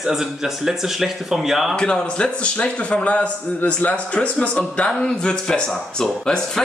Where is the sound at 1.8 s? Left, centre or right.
Centre.